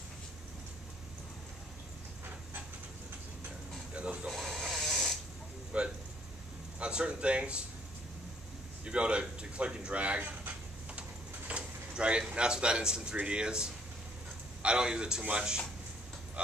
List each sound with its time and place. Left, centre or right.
3.9 s a sound: centre
4.3 s snoring: centre
5.7 s a sound: centre
6.8 s speech: centre
8.8 s a man's voice: centre
11.0 s vehicle: right
12.4 s speech: centre